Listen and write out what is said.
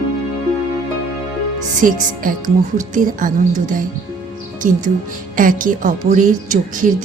Sex এক মুহূর্তের আনন্দ দেয়, কিন্তু একে অপরের চোখের।